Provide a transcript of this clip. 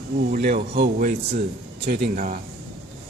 物流后位置，确定它。